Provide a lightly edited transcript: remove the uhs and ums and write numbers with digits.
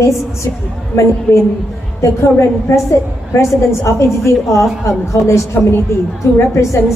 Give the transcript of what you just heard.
Ms. Manirin, the current president of Institute of College Community, to represent.